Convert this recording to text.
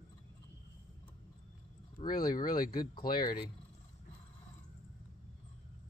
Really, really good clarity.